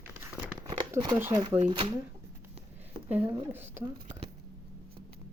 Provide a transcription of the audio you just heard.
Тут уже видно. Ось так.